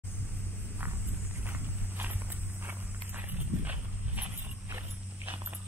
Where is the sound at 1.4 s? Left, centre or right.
Right.